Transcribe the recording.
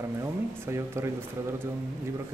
Meomi, soy autor e ilustrador de un libro que